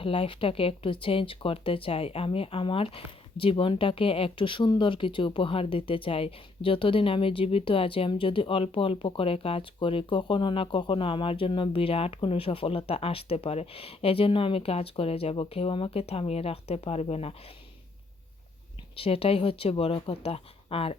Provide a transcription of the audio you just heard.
লাইফটাকে একটু চেঞ্জ করতে চাই। আমি আমার জীবনটাকে একটু সুন্দর কিছু উপহার দিতে চাই। যতদিন আমি জীবিত আছি, আমি যদি অল্প অল্প করে কাজ করি, কখনো না কখনো আমার জন্য বিরাট কোনো সফলতা আসতে পারে। এজন্য আমি কাজ করে যাব, কেউ আমাকে থামিয়ে রাখতে পারবে না। সেটাই হচ্ছে বড় কথা। আর।